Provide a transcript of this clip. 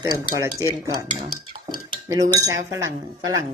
เติมคอลลาเจนก่อนเนาะ ไม่รู้เมื่อเช้าฝรั่งฝรั่ง